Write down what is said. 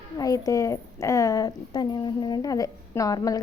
అయితే తను ఏమంటున్నాడంటే అదే నార్మల్గా.